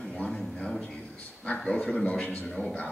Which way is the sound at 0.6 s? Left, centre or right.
Centre.